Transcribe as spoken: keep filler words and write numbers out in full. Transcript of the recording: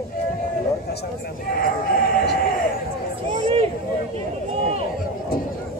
Está sangrando.